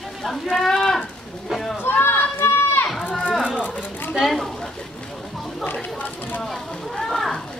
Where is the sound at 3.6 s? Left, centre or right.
Left.